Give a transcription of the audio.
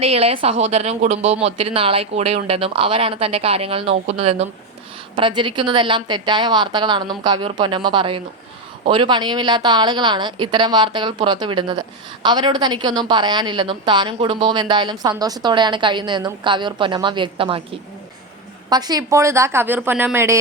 ഇളയ സഹോദരനും കുടുംബവും ഒത്തിരി നാളായി കൂടെയുണ്ടെന്നും അവരാണ് തന്റെ കാര്യങ്ങൾ നോക്കുന്നതെന്നും പ്രചരിക്കുന്നതെല്ലാം തെറ്റായ വാർത്തകളാണെന്നും കവിയൂർ പൊന്നമ്മ പറയുന്നു. ഒരു പണിയുമില്ലാത്ത ആളുകളാണ് ഇത്തരം വാർത്തകൾ പുറത്തുവിടുന്നത്. അവരോട് തനിക്കൊന്നും പറയാനില്ലെന്നും താനും കുടുംബവും എന്തായാലും സന്തോഷത്തോടെയാണ് കഴിയുന്നതെന്നും കവിയൂർ പൊന്നമ്മ വ്യക്തമാക്കി. പക്ഷേ ഇപ്പോൾ ഇതാ കവിയൂർ പൊന്നമ്മയുടെ